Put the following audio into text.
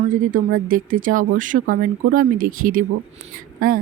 যদি তোমরা দেখতে চাও অবশ্যই কমেন্ট করো, আমি দেখিয়ে দেবো। হ্যাঁ।